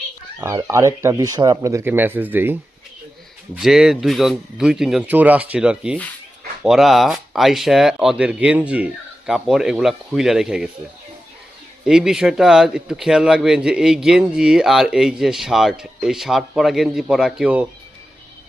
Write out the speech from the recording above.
আর আরেকটা বিষয় আপনাদেরকে মেসেজ দেই, যে দুই তিনজন চোর আসছিল আর কি, ওরা আইসা ওদের গেঞ্জি কাপড় এগুলা খুইলা রেখে গেছে। এই বিষয়টা একটু খেয়াল রাখবেন যে এই গেঞ্জি আর এই যে শার্ট, এই শার্ট পরা গেঞ্জি পরা কেউ।